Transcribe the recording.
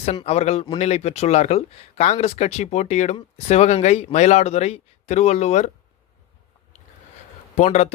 அவர்கள் முன்னிலை பெற்றுள்ளார்கள். காங்கிரஸ் கட்சி போட்டியிடும் சிவகங்கை, மயிலாடுதுறை, திருவள்ளுவர் போன்ற